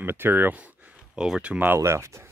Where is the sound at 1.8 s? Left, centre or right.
Right.